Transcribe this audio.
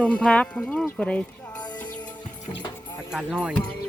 มผักเนาะก็ได้ ผักกาดน้อย